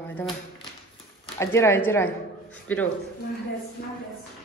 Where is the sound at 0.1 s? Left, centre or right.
Centre.